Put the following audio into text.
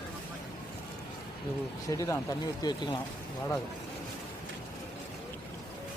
இது செடி தான், தண்ணி ஊற்றி வச்சுக்கலாம், வாடாது.